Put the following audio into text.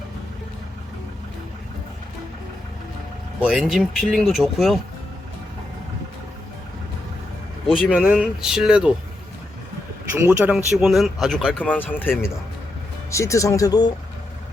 뭐 엔진 필링도 좋고요. 보시면은 실내도 중고 차량 치고는 아주 깔끔한 상태입니다. 시트 상태도